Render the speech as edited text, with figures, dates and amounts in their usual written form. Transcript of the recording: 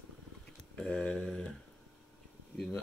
You